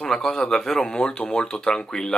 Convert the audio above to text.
Una cosa davvero molto molto tranquilla.